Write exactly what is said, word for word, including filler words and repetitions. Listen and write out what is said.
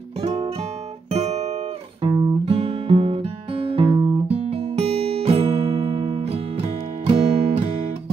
(no speech)